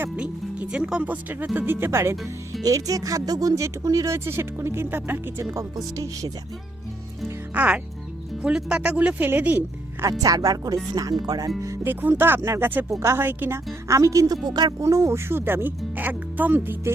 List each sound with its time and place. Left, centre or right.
0.2 s speech: centre; by 2.3 s right
2.6 s speech: right
5.5 s speech: right
7.5 s speech: centre
10.1 s speech: right
11.6 s music: right
11.9 s speech: right
13.8 s speech: right
14.4 s speech: right
14.8 s speech: right